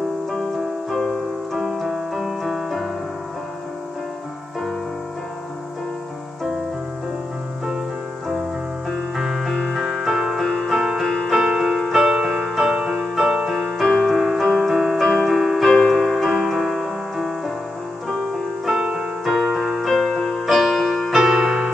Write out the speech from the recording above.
(no speech)